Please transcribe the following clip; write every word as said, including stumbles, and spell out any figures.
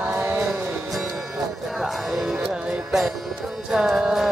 ใครเคยเป็นของเธอ